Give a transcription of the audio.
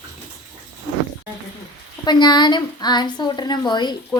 അപ്പം ഞാനും ആൻസൂട്ടനും പോയി.